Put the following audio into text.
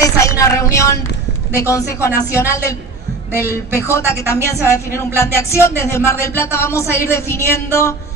Hay una reunión de Consejo Nacional del PJ que también se va a definir un plan de acción. Desde Mar del Plata vamos a ir definiendo.